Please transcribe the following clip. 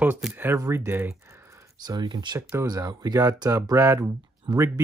Posted every day, so you can check those out. We got Brad Rigby.